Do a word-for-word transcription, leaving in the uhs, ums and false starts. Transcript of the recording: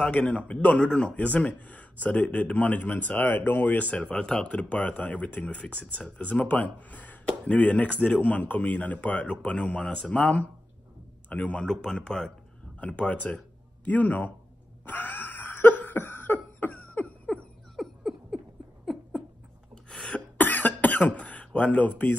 Again, you know. Me done with you know. You see me? So the, the, the management said, all right, don't worry yourself. I'll talk to the parrot and everything will fix itself. You see my point? Anyway, next day the woman come in and the parrot look on the woman and say, ma'am. And the woman look on the parrot. And the parrot say, you know. One love, peace.